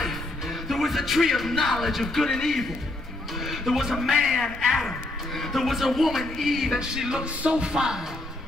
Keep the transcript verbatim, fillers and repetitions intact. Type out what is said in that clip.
There was a tree of knowledge of good and evil. There was a man, Adam. There was a woman, Eve, and she looked so fine.